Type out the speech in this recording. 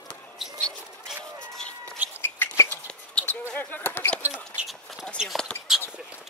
Okay, right here. Go, go, go, go, go. I see him.